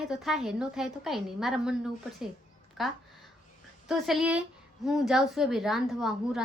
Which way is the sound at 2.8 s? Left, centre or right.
Centre.